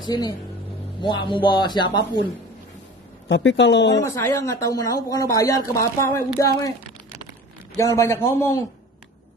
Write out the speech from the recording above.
Sini. Mau bawa siapapun. Tapi kalau Pokoknya mah saya nggak tahu menahu, pokoknya bayar ke bapak we, udah we. Jangan banyak ngomong.